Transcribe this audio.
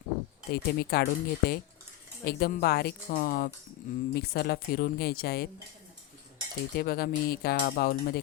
तर इथे मी काढून घेते. एकदम बारीक मिक्सरला फिरून घ्यायचे आहेत. तर इथे बघा, मी एका बाउलमध्ये.